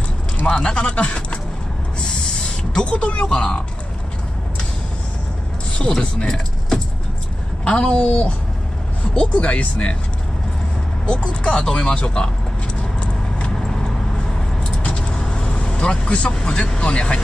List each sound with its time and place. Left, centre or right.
0.7 s speech: left
2.0 s music: centre
5.8 s speech: centre
7.6 s speech: left
11.1 s speech: centre
11.7 s speech: left
13.7 s vehicle: centre
14.8 s vehicle: left
16.3 s speech: left